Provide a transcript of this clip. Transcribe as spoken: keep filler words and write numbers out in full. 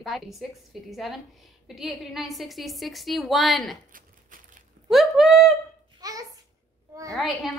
fifty-six, fifty-seven, fifty-eight, fifty-nine, sixty, sixty-one. Whoop whoop! All right, Hanley.